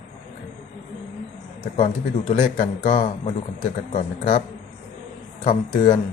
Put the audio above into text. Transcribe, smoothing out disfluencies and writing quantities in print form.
แต่ก่อนที่ไปดูตัวเลขกันก็มาดูคำเตือนกันก่อนนะครับ คำเตือน